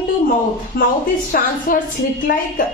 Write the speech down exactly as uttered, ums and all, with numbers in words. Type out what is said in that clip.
To mouth. Mouth is transverse slit like.